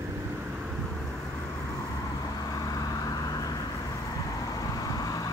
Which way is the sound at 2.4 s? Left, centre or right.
Left.